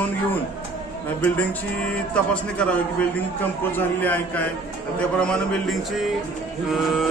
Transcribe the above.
घेऊन बिल्डिंगची तपासणी करावी की बिल्डिंग कमकुवत झालेली आहे काय, आणि त्याप्रमाणे बिल्डिंगची.